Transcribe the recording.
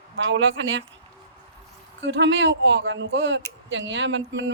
เบาแล้วคันเนี้ย คือถ้าไม่เอาออกอ่ะหนูก็อย่างเงี้ยมัน